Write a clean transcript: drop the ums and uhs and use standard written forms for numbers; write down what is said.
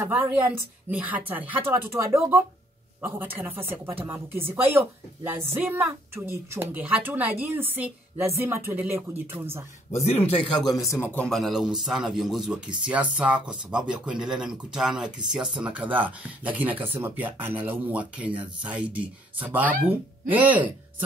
Variant ni hatari, hata watoto wadogo wako katika nafasi ya kupata maambukizi. Kwa hiyo lazima tujichunge, hatuna jinsi, lazima tuendelee kujitunza. Waziri Mutahi Kagwe amesema kwamba analaumu sana viongozi wa kisiasa kwa sababu ya kuendelea na mikutano ya kisiasa na kadhaa, lakini akasema pia analaumu Wakenya zaidi sababu.